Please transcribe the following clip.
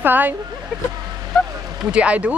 Fajn. Bude aj.